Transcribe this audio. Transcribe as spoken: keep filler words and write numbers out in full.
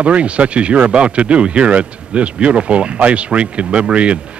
Gathering such as you're about to do here at this beautiful ice rink in memory and